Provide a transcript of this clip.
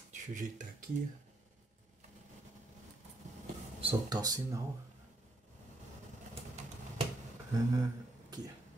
Deixa eu ajeitar aqui. Soltar o sinal. Aqui.